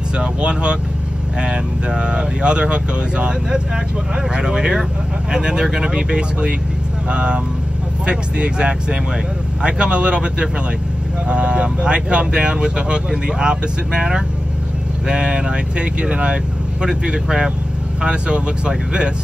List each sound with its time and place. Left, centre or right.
0.2 s speech: right